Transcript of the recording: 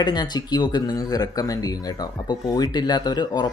ഞാൻ ചിക്കി വോക്ക് നിങ്ങൾക്ക് റെക്കമെൻഡ് ചെയ്യും കേട്ടോ. അപ്പോൾ പോയിട്ടില്ലാത്തവർ.